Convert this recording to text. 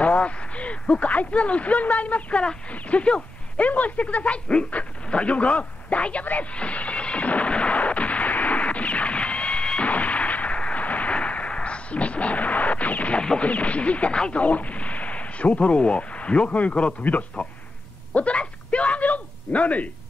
よし、僕あいつらの後ろに回りますから、所長援護してください。うん、大丈夫か？大丈夫です。しめしめ、あいつら僕に気づいてないぞ。翔太郎は岩陰から飛び出した。おとなしく手を挙げろ。何？